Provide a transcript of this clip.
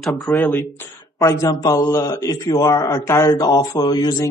temporarily. For example, if you are tired of using